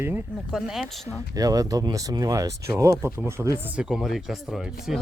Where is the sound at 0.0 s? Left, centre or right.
Right.